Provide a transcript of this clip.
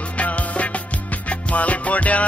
मालगोड्या.